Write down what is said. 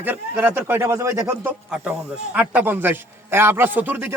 রাতের কয়টা বাজে ভাই দেখুন তো? 8:50। 8:50। আপনার চতুর্দিকে।